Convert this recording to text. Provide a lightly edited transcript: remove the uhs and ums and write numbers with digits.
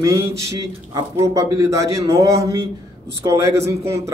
A probabilidade enorme dos colegas encontrar.